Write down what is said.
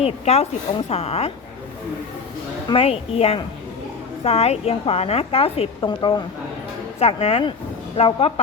ด 90 องศา ไม่เอียง ซ้ายเอียงขวานะ 90 ตรงๆ จากนั้นเราก็